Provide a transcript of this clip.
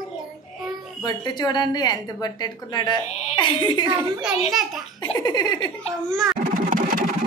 బొట్టు చూడండి ఎంత బొట్టు పెట్టుకున్నాడో.